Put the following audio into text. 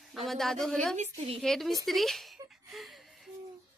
আমার দাদু হলো হেড মিস্ত্রি।